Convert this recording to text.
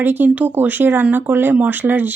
কিন্তু কষিয়ে রান্না করলে মশলার